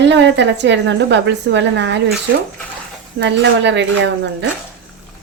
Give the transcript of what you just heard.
നല്ലപോലെ തിളച്ച് വരുന്നുണ്ട്. ബബിൾസ് പോലെ നാല് വശവും നല്ലപോലെ റെഡിയാവുന്നുണ്ട്.